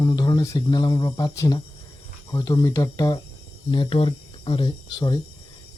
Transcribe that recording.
কোনো ধরনের সিগন্যাল আমরা পাচ্ছি না। হয়তো মিটারটা নেটওয়ার্ক, আরে সরি।